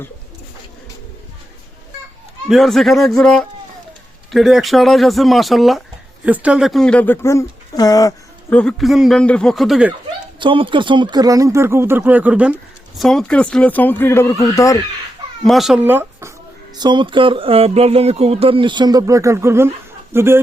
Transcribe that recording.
Viewers, এখানে এক জোড়া টেডি 128 আছে, মাশাল্লাহ। স্টাইল দেখবেন, এটা দেখবেন। রফিক পিজন ব্র্যান্ডের পক্ষ থেকে চমৎকার চমৎকার রানিং পেয়ার কবুতর ক্রয় করবেন। চমৎকার স্টাইলের চমৎকার গেটআপের কবুতর, মাশাল্লাহ। চমৎকার ব্লাড লাইনের কবুতর নিঃসন্দেহে আপনারা কালেক্ট করবেন। যদি এই